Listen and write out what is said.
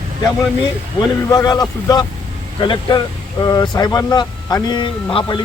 त्यामुळे मी वन विभागाला सुद्धा, कलेक्टर साहेबांना आणि महापालिका.